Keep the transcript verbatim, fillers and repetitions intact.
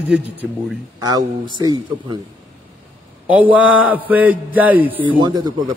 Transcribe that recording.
Méjèèjì tí mo rí. I will say it openly. Ó wá fẹ́ já èso. He wanted to pluck the.